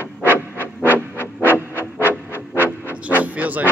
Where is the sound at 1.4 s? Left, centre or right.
Right.